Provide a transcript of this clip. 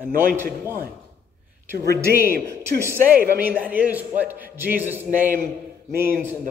Anointed one. To redeem, to save. I mean, that is what Jesus' name means in the